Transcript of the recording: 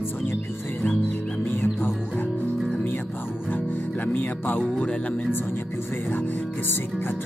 Menzogna più vera, la mia paura, la mia paura, la mia paura è la menzogna più vera che secca.